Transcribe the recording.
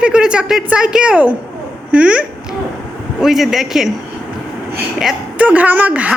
করে চকলেট চাই কেউ? ওই যে দেখেন এত ঘামা।